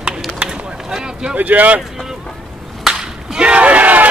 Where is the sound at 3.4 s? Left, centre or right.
Right.